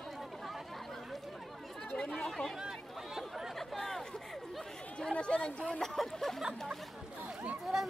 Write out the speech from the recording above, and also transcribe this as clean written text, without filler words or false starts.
Juna ako. Juna siya ng Juna. Picturean.